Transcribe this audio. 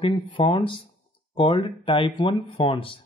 In fonts called type 1 fonts.